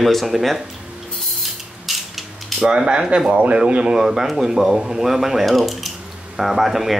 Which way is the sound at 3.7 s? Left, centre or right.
Right.